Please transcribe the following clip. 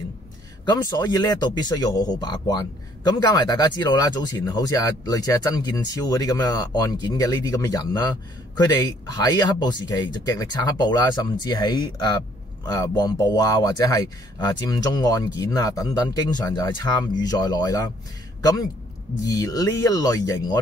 咁所以呢一度必須要好好把關。咁加埋大家知道啦，早前好似類似阿曾健超嗰啲咁樣案件嘅呢啲咁嘅人啦，佢哋喺黑暴時期就極力撐黑暴啦，甚至喺黃暴啊或者係佔中案件啊等等，經常就係參與在內啦。咁而呢一類型我。